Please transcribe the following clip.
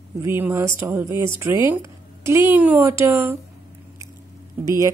We must always drink clean water. Be